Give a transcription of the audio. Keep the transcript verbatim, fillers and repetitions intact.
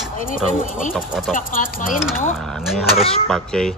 Perahu otok-otok. Coklat koin mau? Nah, ini harus pakai.